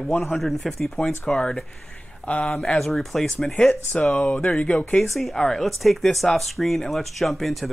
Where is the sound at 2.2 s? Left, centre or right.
Left.